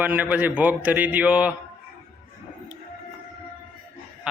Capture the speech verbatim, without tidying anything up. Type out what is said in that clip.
ને પછી ભોગ ધરી દ્યો.